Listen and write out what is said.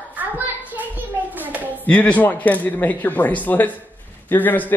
I want Kenzie to make my bracelet. You just want Kenzie to make your bracelet? You're going to stay.